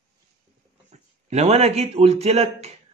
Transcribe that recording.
لو أنا جيت قلت لك.